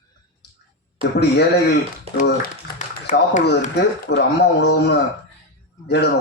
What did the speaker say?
எப்படி ஏழைகள் சாப்பிடுவதற்கு ஒரு அம்மா உணவுன்னு ஜெயலலிதா.